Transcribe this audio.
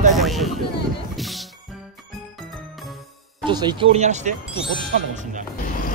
ちょっとさ、一回俺にやらして。ちょっとコツ掴んだかもしんない。